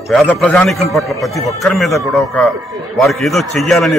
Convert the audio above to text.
పేద ప్రజానీకం పట్ల ప్రతి ఒక్కరి మీద కూడా ఒక వారికి ఏదో చెయ్యాలని.